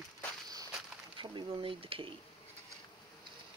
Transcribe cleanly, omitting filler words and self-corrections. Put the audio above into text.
I probably will need the key.